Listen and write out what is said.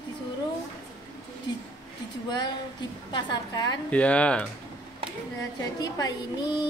Disuruh dijual, dipasarkan. Ya. Nah, jadi Pak ini.